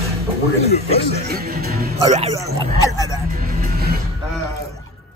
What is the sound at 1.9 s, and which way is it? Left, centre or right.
Speech, right.